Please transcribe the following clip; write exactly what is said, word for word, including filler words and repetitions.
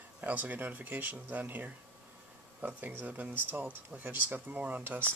I also get notifications down here about things that have been installed, like I just got the Moron test.